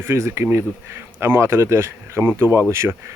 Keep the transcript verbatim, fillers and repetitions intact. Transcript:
Фізики мені тут аматори теж коментували, що.